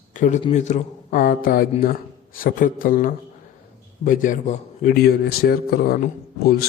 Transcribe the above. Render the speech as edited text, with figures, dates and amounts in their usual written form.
ખેડૂત મિત્રો, આ હતા આજના સફેદ તલના બજાર ભાવ. વિડીયોને શેર કરવાનું ભૂલશો.